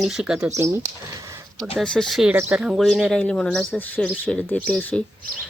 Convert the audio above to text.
शिकत होते मी. फक्त असं शेड, आता रांगोळी नाही राहिली म्हणून असं शेड शेड देते अशी.